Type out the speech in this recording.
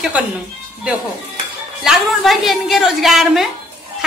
क्या करनू? देखो, लाग रोण भाई इनके रोजगार में।